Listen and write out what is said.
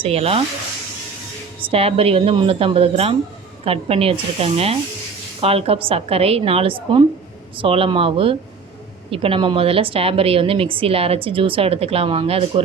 செய்யலாம். ஸ்ட்ராபெரி வந்து 350 gram cut பண்ணி வச்சுருக்கேங்க. 1/4 கப் சர்க்கரை, 4 ஸ்பூன் சோள மாவு. இப்போ நம்ம முதல்ல ஸ்ட்ராபெரியை வந்து மிக்சியில் அரைச்சி ஜூஸாக எடுத்துக்கலாம் வாங்க. அதுக்கு ஒரு